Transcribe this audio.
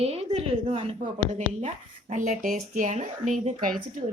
ഏതൊരു ഇതും അനുഭവപ്പെടുകയില്ല. നല്ല ടേസ്റ്റിയാണ്. ഇത് കഴിച്ചിട്ട്.